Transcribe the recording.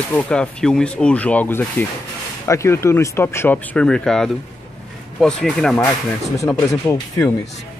Colocar filmes ou jogos aqui. Aqui eu estou no Stop Shop supermercado. Posso vir aqui na máquina, selecionar, por exemplo, filmes.